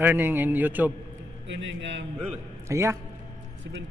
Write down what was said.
Earning in YouTube. Earning Really? Yeah. 7.